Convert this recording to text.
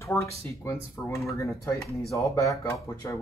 Torque sequence for when we're going to tighten these all back up, which I